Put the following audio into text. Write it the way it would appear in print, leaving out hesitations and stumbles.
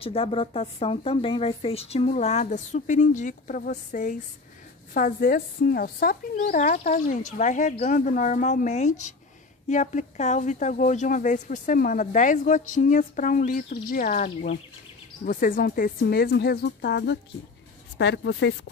Da brotação também vai ser estimulada. Super indico para vocês fazer assim, ó, só pendurar, tá, gente? Vai regando normalmente e aplicar o Vitagold uma vez por semana, 10 gotinhas para 1 litro de água. Vocês vão ter esse mesmo resultado aqui. Espero que vocês